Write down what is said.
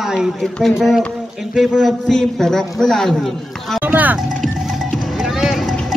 In favor of Team Purok Mulawin.